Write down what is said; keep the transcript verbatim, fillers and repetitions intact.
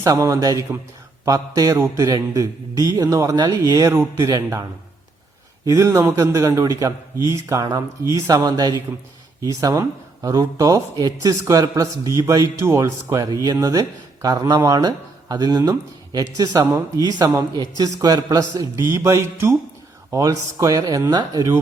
സമം എന്തായിരിക്കും? പത്ത് റൂട്ട് രണ്ട്. ഡി എന്ന് പറഞ്ഞാൽ എ റൂട്ട് രണ്ടാണ്. ഇതിൽ നമുക്ക് എന്ത് കണ്ടുപിടിക്കാം? ഇ കാണാം. ഇ സമം എന്തായിരിക്കും? ഇ സമം root of h square plus d by two whole square. E എന്നത് കർണമാണ്. അതിൽ നിന്നും എച്ച് സമം, ഇ സമം h square plus d by two whole square എന്ന രൂപ.